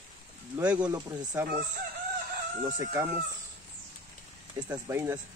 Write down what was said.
Luego lo procesamos, lo secamos, estas vainas.